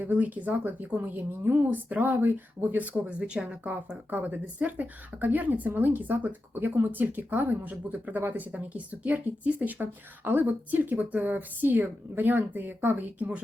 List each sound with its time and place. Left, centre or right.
0.0 s a woman's voice: right
1.6 s speech: right
3.0 s speech: right
4.1 s speech: right